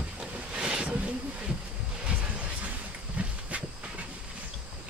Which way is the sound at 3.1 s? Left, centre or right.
Right.